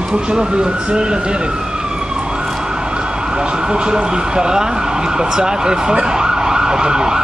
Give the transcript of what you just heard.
השליחות שלו ויוצא לדרך. והשליחות שלו בעיקרה מתבצעת איפה? בגלות.